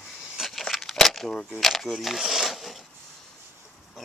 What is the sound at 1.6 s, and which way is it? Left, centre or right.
Speech, centre.